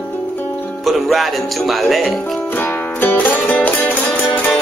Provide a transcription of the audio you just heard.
Put them right into my leg.